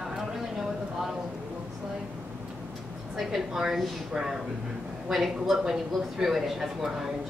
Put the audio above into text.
I don't really know what the bottle looks like. It's like an orangey brown. When you look through it, it has more orange.